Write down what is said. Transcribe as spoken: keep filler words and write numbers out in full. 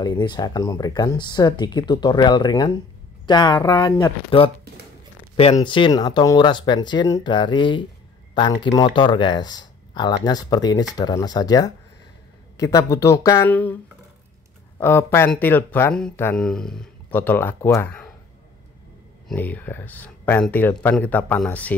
Kali ini saya akan memberikan sedikit tutorial ringan cara nyedot bensin atau nguras bensin dari tangki motor guys. Alatnya seperti ini, sederhana saja. Kita butuhkan eh, pentil ban dan botol aqua. Nih guys, pentil ban kita panasi.